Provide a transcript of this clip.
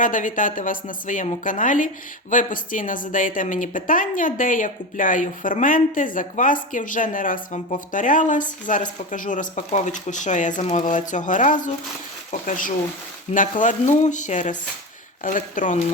Рада вітати вас на своєму каналі. Ви постійно задаєте мені питання, де я купляю ферменти, закваски. Вже не раз вам повторялась. Зараз покажу розпаковочку, що я замовила цього разу. Покажу накладну, ще раз електронну.